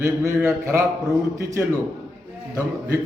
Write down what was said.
वेगवेगळ्या खराब प्रवृत्तीचे लोक.